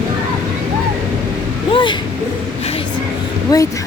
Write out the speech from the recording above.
Ay, guys, wait.